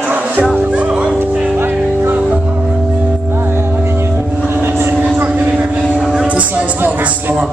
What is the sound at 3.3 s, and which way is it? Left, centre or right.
Music, right.